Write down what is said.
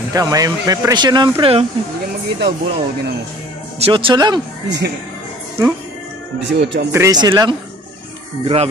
May presyo naman, pre, oh. Hindi ka makita, oh, bura, oh, tingnan mo. 18 lang. Huh? 18 ang 13 lang. Grabe.